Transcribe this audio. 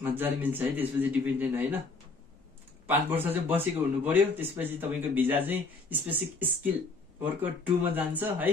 मजाले मिल्छ है। त्यसपछि डिपेन्डेन्ट होइन, 5 वर्ष चाहिँ बसेको हुनु पर्यो। त्यसपछि तपाईँको भिजा चाहिँ specific skill worker 2 मा जान्छ है।